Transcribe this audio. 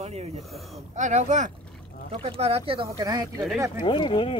આ રવગા ચોકસ બાર આચે તો કે ના.